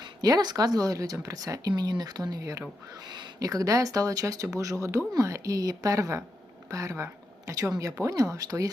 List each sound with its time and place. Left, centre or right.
0.0 s speech: right